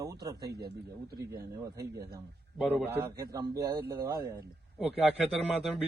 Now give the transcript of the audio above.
ઉતરક થઈ ગયા, બીજા ઉતરી ગયા ને એવા થઈ ગયા છે આમ. બરોબર છે. આ ખેતરમાં બે એટલે તો વાવ્યા એટલે. ઓકે, આ ખેતરમાં તમે.